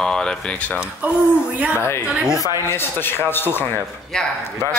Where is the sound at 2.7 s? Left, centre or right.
Left.